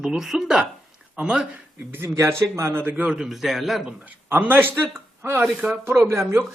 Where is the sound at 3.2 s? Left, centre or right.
Centre.